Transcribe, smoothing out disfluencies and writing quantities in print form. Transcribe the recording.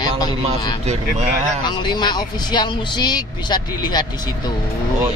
Panglima Sudirman. Panglima Official Musik bisa dilihat di situ. Oh.